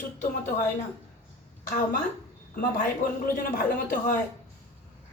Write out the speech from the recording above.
সুস্থ মতো হয় না। খাও মা, আমার ভাই বোনগুলো যেন ভালো মতো হয়।